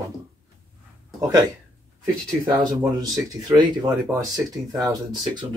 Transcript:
Okay, 52,163 divided by 16,600.